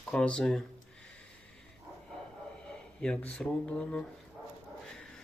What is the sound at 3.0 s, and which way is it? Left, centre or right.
Speech, centre.